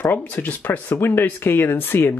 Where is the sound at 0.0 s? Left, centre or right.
Left.